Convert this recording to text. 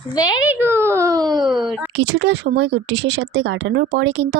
Very good. কিছুটা সময় কুট্টিসের সাথে কাটানোর পরে কিন্তু।